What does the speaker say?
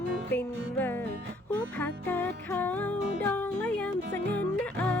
ฟินเวอร์ หัวผักกาดขาวดองแล้วยำจะเงินนะเอ